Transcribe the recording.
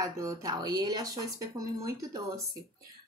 tal. E ele achou esse perfume muito doce.